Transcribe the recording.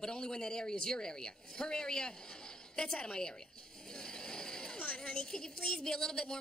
But only when that area is your area. Her area, that's out of my area. Come on, honey, could you please be a little bit more